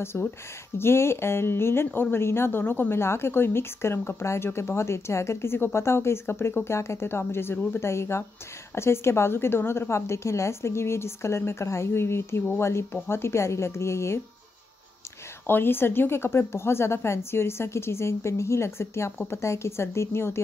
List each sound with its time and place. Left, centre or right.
0.1 s a woman's voice: left
15.4 s a woman's voice: left